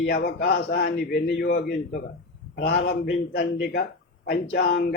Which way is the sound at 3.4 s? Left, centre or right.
Left.